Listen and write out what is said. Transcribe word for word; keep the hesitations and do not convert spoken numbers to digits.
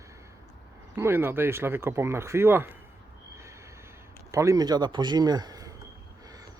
No i nadejszła wykopomna chwila. Palimy dziada po zimie.